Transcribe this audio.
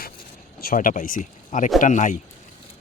6টা পাইছি, আরেকটা নাই।